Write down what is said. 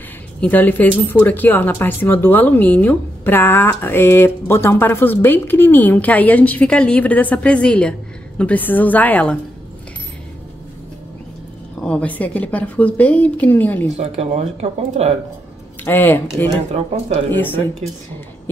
Então ele fez um furo aqui, ó, na parte de cima do alumínio, pra botar um parafuso bem pequenininho, que aí a gente fica livre dessa presilha. Não precisa usar ela. Ó, vai ser aquele parafuso bem pequenininho ali. Só que a lógica é o contrário. É. Ele vai entrar ao contrário, ele vai entrar aqui assim.